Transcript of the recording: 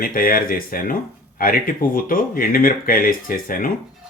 తయారు చేశాను. అరటి పువ్వుతో ఎండుమిరపకాయలు వేసి చేశాను.